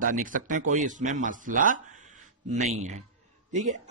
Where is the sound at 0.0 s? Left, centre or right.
Right.